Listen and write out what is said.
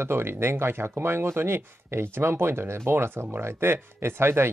通り、年間100万円ごとに1万ポイントのね、ボーナスがもらえて、最大